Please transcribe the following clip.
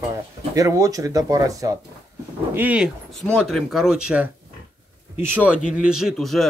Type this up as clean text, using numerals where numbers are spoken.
В первую очередь до поросят. И смотрим, короче, еще один лежит уже.